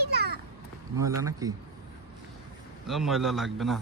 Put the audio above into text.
ময়লা নাকি? ও ময়লা লাগবে না।